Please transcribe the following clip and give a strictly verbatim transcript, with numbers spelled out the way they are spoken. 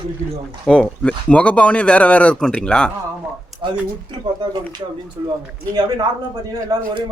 குறுக்கிடுவாங்க. ஓ, முகபாவனே வேற வேற இருக்குன்றீங்களா? ஆ, ஆமா. அது உற்று பார்த்தா கவனிச்சு அப்படின்னு சொல்லுவாங்க. நீங்க அப்படியே நார்மலா பாத்தீங்கன்னா எல்லாரும் ஒரே.